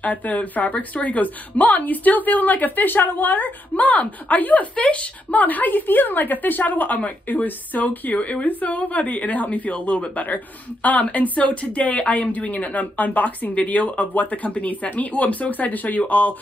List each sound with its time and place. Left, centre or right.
0.0 s a woman's voice: left